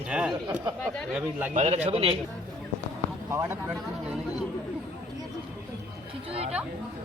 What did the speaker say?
হ্যাঁ, বাজারের ছবি নেই। খিচুড়িটা।